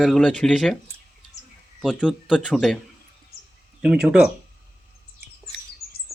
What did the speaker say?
এগুলো ছিঁড়েছে, প্রচুর তো ছুটে। তুমি ছুটো।